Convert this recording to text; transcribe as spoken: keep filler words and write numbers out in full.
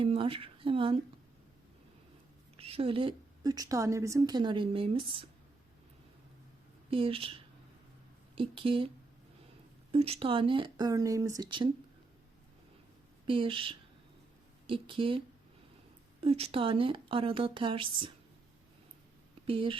Var. Hemen şöyle üç tane bizim kenar ilmeğimiz. bir, iki, üç tane örneğimiz için bir, iki, üç tane arada ters, bir.